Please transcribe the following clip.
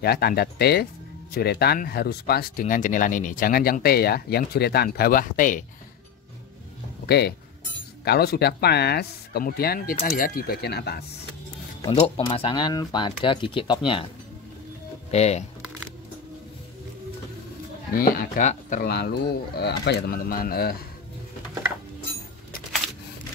Ya, tanda T juretan harus pas dengan cenilan ini. Jangan yang T ya, yang juretan bawah T. Oke. Kalau sudah pas, kemudian kita lihat di bagian atas untuk pemasangan pada gigi topnya. Oke. Ini agak terlalu apa ya teman-teman,